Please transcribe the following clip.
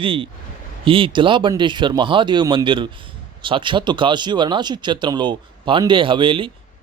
ఈ తిలభాండేశ్వర్ మహాదేవ్ మందిర్ సాక్షాత్తు కాశీ వారణాసి క్షేత్రంలో పాండే హవేలీ.